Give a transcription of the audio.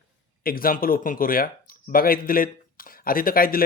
Example open करूया. बघा, इथे दिलेत. आता इथं काय दिलं?